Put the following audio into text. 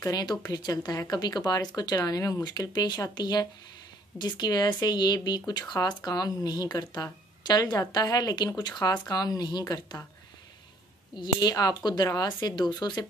करें तो फिर चलता है। कभी कभार इसको चलाने में मुश्किल पेश आती है, जिसकी वजह से ये भी कुछ ख़ास काम नहीं करता। चल जाता है लेकिन कुछ ख़ास काम नहीं करता। ये आपको दराज से 200 से।